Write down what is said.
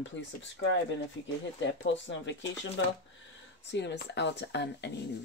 Please subscribe, and if you could hit that post notification bell so you don't miss out on any new